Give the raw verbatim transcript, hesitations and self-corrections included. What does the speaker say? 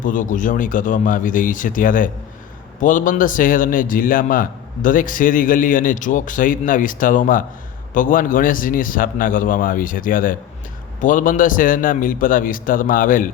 પૂર્વક ઉજવણી કરવામાં આવી રહી છે. ત્યારે પોરબંદર શહેર અને જિલ્લામાં દરેક શેરી, ગલી અને ચોક સહિતના વિસ્તારોમાં ભગવાન ગણેશજીની સ્થાપના કરવામાં આવી છે. ત્યારે પોરબંદર શહેરના મિલપરા વિસ્તારમાં આવેલ.